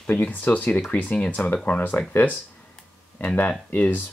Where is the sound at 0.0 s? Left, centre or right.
Left.